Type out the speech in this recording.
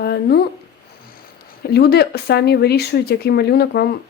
Ну, люди самі вирішують, який малюнок вам.